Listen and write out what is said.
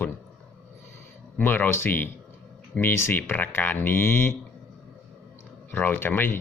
เมื่อเรามีสี่ประการนี้ เราจะไม่